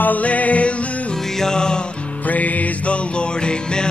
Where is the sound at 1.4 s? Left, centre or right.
Centre.